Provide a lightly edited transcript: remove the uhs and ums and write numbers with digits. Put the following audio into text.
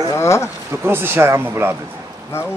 تكرسش يا عم أبو العبد.